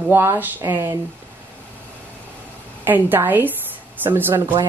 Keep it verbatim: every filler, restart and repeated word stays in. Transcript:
Wash and and dice. So I'm just gonna go ahead.